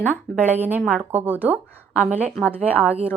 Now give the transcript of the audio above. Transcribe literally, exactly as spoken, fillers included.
ಬೆಳಗ್ಗೆನೇ ಮಾಡ್ಕೋಬೋದು. ಆಮೇಲೆ ಮದುವೆ ಆಗಿರೋ.